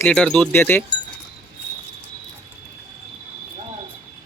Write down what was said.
Litre दूध देते.